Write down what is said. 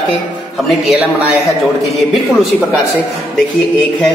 के हमने TLM बनाया है जोड़ के लिए, बिल्कुल उसी प्रकार से देखिए एक है।